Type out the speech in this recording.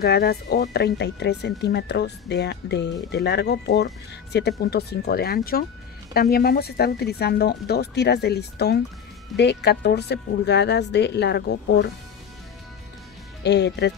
Pulgadas o 33 centímetros de largo por 7.5 de ancho. También vamos a estar utilizando dos tiras de listón de 14 pulgadas de largo por 3.